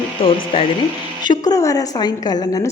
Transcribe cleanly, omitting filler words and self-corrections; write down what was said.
ತೋರಿಸ್ತಾ ಇದ್ದೀನಿ. ಶುಕ್ರವಾರ ಸಾಯಂಕಾಲ ನಾನು.